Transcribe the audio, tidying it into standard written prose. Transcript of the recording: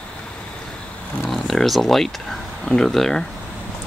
There is a light under there.